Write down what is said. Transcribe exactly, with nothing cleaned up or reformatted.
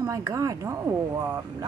My God, no.